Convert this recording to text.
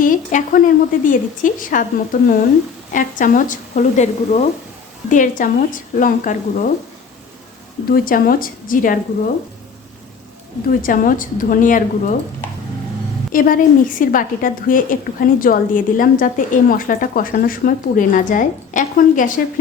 এখন এর মধ্যে দিয়ে দিচ্ছি স্বাদ মতো নুন, 1 চামচ হলুদের গুঁড়ো, 1.5 চামচ লঙ্কার গুঁড়ো, 2 চামচ জিরার গুঁড়ো, 2 চামচ ধনিয়ার গুঁড়ো। এবারে মিক্সির বাটিটা ধুয়ে একটুখানি জল দিয়ে দিলাম যাতে এই মশলাটা কষানোর সময় পুড়ে না যায়। এখন গ্যাসের